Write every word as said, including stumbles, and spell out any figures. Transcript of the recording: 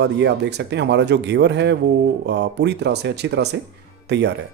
ये आप देख सकते हैं हमारा जो घेवर है वो पूरी तरह से अच्छी तरह से तैयार है।